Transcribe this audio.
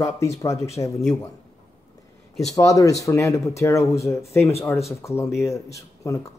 Drop these projects, I have a new one. His father is Fernando Botero, who's a famous artist of Colombia. He's one of